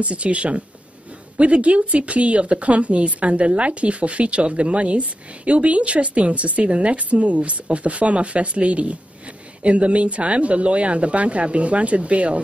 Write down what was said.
Constitution. With the guilty plea of the companies and the likely forfeiture of the monies, it will be interesting to see the next moves of the former First Lady. In the meantime, the lawyer and the banker have been granted bail.